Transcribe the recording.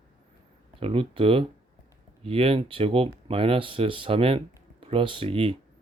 자, 루트 2n 제곱 마이너스 3n 플러스 2.